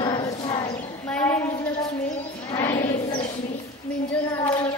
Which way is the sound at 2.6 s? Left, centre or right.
Left.